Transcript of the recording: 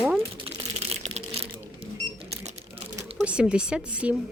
По 77.